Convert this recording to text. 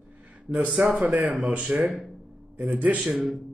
Nosaf Aleim Moshe, in addition